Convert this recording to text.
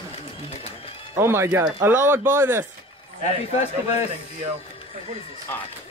Oh my God. Allahu Akbar this. Happy Festivus. What is this?